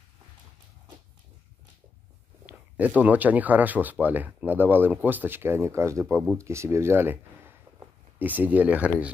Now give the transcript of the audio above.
Эту ночь они хорошо спали. Надавал им косточки, они каждый по будке себе взяли и сидели, грызли.